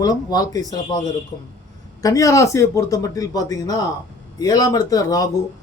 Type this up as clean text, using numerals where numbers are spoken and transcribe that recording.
மூலம் வாழ்க்கை சிறப்பாக இருக்கும். கன்னியா ராசியை பொறுத்த மட்டில் பார்த்தீங்கன்னா 7ஆம் இடத்துல ராகு.